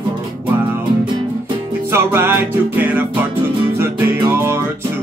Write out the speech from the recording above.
For a while. It's alright, you can't afford to lose a day or two.